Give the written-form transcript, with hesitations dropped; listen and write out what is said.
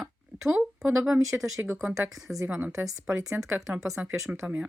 Tu podoba mi się też jego kontakt z Iwoną. To jest policjantka, którą poznał w pierwszym tomie.